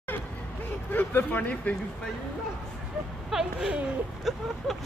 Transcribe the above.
The funny thing is that you're not. Fight me.